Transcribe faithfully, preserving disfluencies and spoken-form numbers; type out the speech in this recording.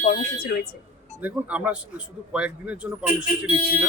কর্মসূচি রয়েছে? দেখুন, আমরা শুধু কয়েকদিনের জন্য কর্মসূচি নিচ্ছি না।